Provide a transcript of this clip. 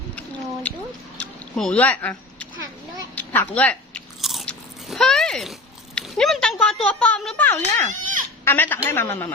หมูด้วย หมูด้วยอ่ะ ผักด้วย ผักด้วย เฮ้ย นี่มันแตงกวาตัวปลอมหรือเปล่าเนี่ย อ่ะแม่ตักให้มามามามา